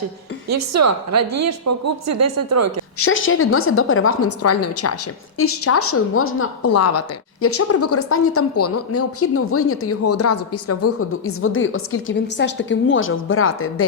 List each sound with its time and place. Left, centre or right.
0.4 s speech: right
3.0 s speech: left